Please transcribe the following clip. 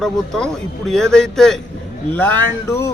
ప్రభుత్వం ఇప్పుడు ఏదైతే ల్యాండు